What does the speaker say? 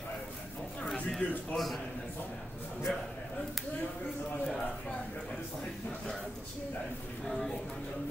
He gets fun.